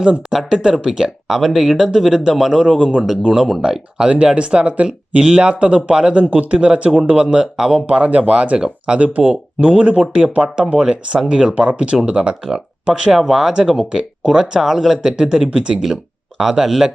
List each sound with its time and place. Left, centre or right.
0.0 s speech: centre
4.1 s speech: right
7.9 s speech: right
12.9 s speech: centre
15.2 s speech: centre
16.4 s speech: centre